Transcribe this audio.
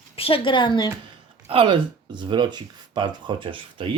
Przegrany. Ale zwrocik wpadł chociaż w tej.